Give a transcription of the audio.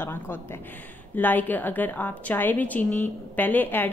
तरह का होता है। लाइक अगर आप चाय में चीनी पहले ऐड।